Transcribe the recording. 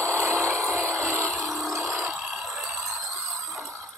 (no speech)